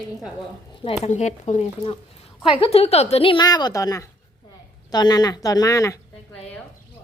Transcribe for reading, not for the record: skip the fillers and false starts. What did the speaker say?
กินข้าวบ่ ได้ทั้งเฮ็ดพ่อแม่พี่น้องข่อยก็ถือเกิบตัวนี้มาบ่ตอนน่ะ ตอนนั้นน่ะ ตอนมาน่ะ แตกแล้ว